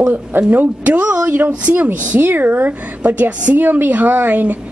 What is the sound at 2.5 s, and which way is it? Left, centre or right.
A woman's voice, right.